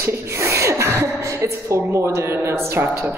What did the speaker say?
It's for modern structure.